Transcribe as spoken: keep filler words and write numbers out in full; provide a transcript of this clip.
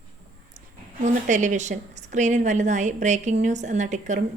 മൂന്ന്, ടെലിവിഷൻ. സ്ക്രീനിൽ വലുതായി ബ്രേക്കിംഗ് ന്യൂസ് എന്ന ടിക്കറും.